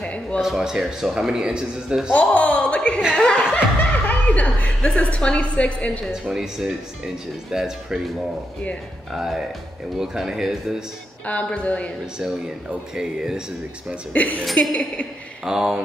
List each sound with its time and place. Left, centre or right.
0.0 s a sound: centre
0.4 s speech: centre
2.1 s chuckle: left
3.2 s speech: centre
3.5 s a woman's voice: left
6.3 s speech: centre
9.1 s speech: centre
11.2 s a woman's voice: centre
12.9 s speech: centre
14.1 s a woman's voice: left
15.4 s speech: centre